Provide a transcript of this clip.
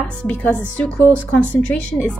Because the sucrose concentration is